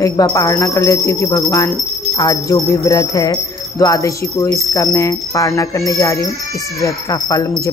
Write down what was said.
एक बार पारणा कर लेती हूँ कि भगवान आज जो भी व्रत है द्वादशी को, इसका मैं पारणा करने जा रही हूँ, इस व्रत का फल मुझे।